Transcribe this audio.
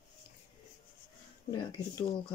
Lea kertoo.